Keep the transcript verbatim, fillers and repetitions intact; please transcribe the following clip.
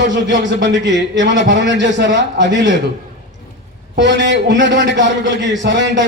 ఉద్యోగ సిబ్బందికి ఏమన్నా పర్మనెంట్ చేశారా? అది లేదు. పోనీ ఉన్నటువంటి కార్మికులకి సరైన టైం.